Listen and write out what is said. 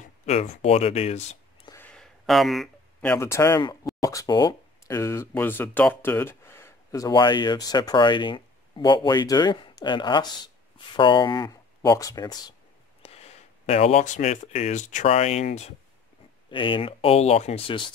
of what it is. Now the term Locksport was adopted as a way of separating what we do and us from locksmiths. Now a locksmith is trained in all locking systems.